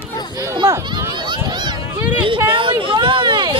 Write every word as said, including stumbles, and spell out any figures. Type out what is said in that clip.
Come on. Get it, Callie, run!